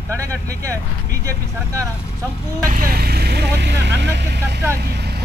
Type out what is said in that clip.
ತಡೆಗಟ್ಟಲಿಕ್ಕೆ ಬಿಜೆಪಿ ಸರ್ಕಾರ ಸಂಪೂರ್ಣಕ್ಕೆ ಮೂರು ಹೊತ್ತಿನ ಅನ್ನಕ್ಕೆ ಕಷ್ಟ ಆಗಿ.